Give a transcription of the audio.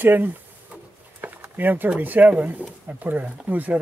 In the M37, I put a new set.